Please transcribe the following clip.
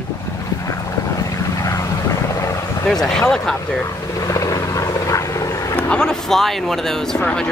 There's a helicopter. I want to fly in one of those for 100